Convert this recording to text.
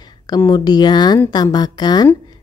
Kemudian tambahkan